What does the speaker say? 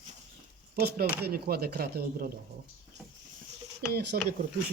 Po sprawdzeniu kładę kratę ogrodową. I sobie korpusik.